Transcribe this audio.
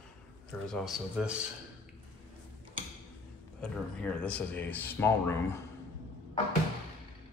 There is also this bedroom here. This is a small room.